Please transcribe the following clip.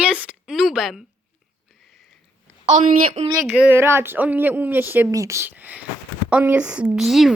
Jest noobem. On nie umie grać, on nie umie się bić. On jest dziwny.